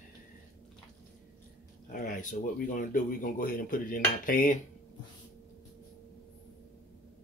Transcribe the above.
All right, so what we're gonna do, we're gonna go ahead and put it in our pan.